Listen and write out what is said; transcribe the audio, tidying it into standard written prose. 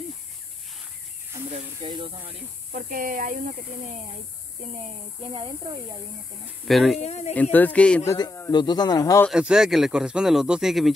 Andrés, ¿por qué hay dos amarillos? Porque hay uno que tiene ahí, tiene adentro y hay uno que no. Pero entonces, ¿qué? Entonces los dos anaranjados, o sea que le corresponden los dos, tienen que pinchar.